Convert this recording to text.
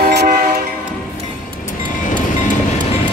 (no speech)